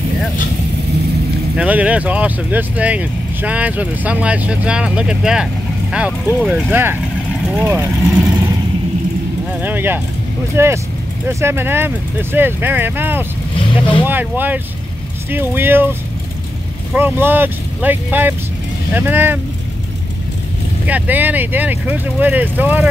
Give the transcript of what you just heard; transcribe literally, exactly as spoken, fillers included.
Yep. And look at this, awesome. This thing shines when the sunlight shines on it. Look at that. How cool is that? Boy. All right, then we got, who's this? This M and M. This is Mary Mouse. Got the wide whites, steel wheels, chrome lugs, lake pipes, M and M. We got Danny. Danny cruising with his daughter.